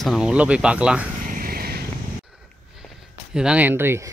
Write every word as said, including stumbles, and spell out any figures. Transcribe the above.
So நம்ம உள்ளே போய் பார்க்கலாம். இதுதாங்க என்ட்ரி.